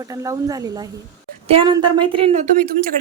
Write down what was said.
Button लावून झालेलं आहे. त्यानंतर मैत्रिणी, तुम्ही तुमच्याकडे.